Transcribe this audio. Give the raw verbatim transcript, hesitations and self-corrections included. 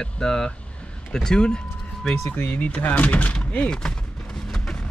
The, the tune, basically you need to have a hey.